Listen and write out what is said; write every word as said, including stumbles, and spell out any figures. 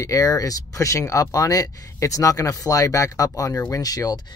The air is pushing up on it, it's not gonna fly back up on your windshield.